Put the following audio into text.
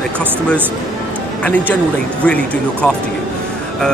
Their customers, and in general they really do look after you.